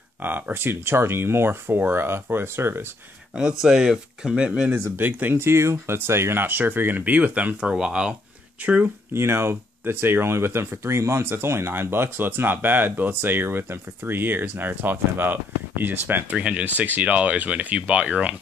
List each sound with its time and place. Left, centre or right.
0.2 s speech: right
3.6 s speech: centre
4.9 s speech: right
9.1 s speech: right; by 18.3 s centre